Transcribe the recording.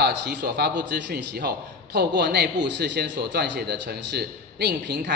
其所发布之讯息后，透过内部事先所撰写的程式，令平台。